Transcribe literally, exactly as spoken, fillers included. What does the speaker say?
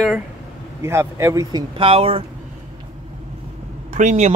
You have everything power, premium.